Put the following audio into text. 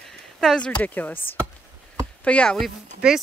That is ridiculous. But yeah, we've basically